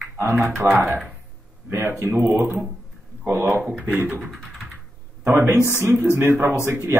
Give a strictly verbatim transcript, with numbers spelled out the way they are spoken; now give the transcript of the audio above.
Ana Clara. Venho aqui no outro, coloco Pedro. Então é bem simples mesmo para você criar.